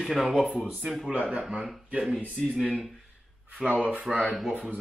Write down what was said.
Chicken and waffles, simple like that, man. Get me seasoning, flour, fried waffles.